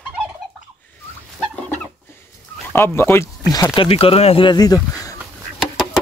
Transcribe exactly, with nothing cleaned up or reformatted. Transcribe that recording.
अब कोई हरकत भी करो ना ऐसी वैसी तो।